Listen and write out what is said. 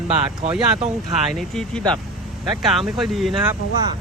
บาท ขออนุญาตต้องถ่ายในที่ที่แบบ background ไม่ค่อยดีนะครับ เพราะว่า